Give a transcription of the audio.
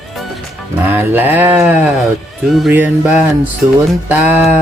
มาแล้วทุเรียนบ้านสวนตา